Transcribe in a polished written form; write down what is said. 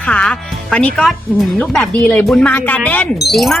คะตอนนี้ก็รูปแบบดีเลยบุญมาการ์เด้นดีมาก